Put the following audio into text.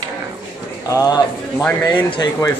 My main takeaway